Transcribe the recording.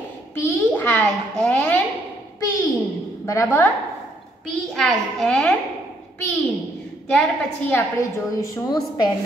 PIN, pin, બરાબર? PIN, pin. ત્યાર પછી આપણે જોઈશું સ્પેલિંગ.